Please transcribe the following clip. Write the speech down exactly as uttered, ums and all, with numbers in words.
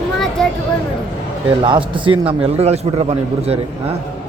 ಥಿಯೇಟ್ರಿಗೆ ಹೋಗಿ ನೋಡಿ. ಏ, ಲಾಸ್ಟ್ ಸೀನ್ ನಮ್ಮ ಎಲ್ಲರೂ ಕಳಿಸ್ಬಿಟ್ರಪ್ಪ ನೀವು ಇಬ್ಬರು ಸೇರಿ. ಹಾಂ.